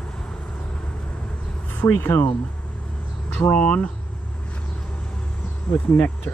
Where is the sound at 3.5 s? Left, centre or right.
Left.